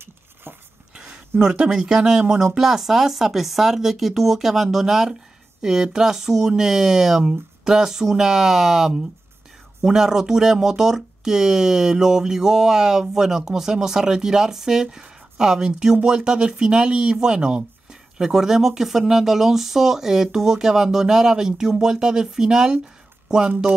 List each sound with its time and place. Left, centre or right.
0.0 s dog: right
0.9 s a sound: right
1.4 s speech: centre